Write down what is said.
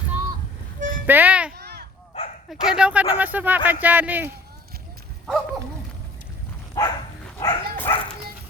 Be! Nagkailaw ka naman sa mga kajali.